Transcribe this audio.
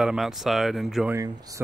Got them outside enjoying some.